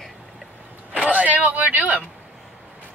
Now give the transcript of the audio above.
Just say what we're doing.